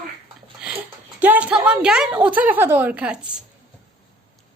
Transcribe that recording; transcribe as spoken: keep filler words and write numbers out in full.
Gel tamam gel, o tarafa doğru kaç.